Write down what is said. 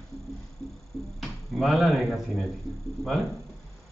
Más la energía cinética, ¿vale?